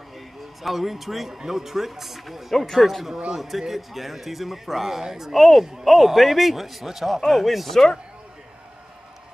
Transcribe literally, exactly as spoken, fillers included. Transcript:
Halloween treat, no tricks. No tricks. Gonna pull a ticket, guarantees him a prize. Oh, oh, baby. Switch, switch off. Oh, man. Insert.